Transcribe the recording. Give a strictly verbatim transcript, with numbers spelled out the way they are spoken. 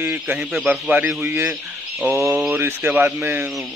कहीं पे बर्फबारी हुई है और इसके बाद में।